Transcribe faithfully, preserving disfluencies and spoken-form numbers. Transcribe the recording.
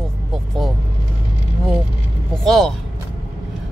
Buko. Buko. Buko.